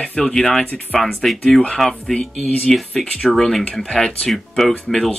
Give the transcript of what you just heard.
Sheffield United fans, they do have the easier fixture running compared to both Middlesbrough.